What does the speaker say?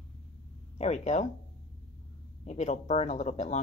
There we go. Maybe it'll burn a little bit longer.